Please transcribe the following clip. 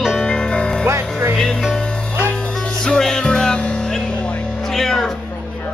In saran wrap and tear.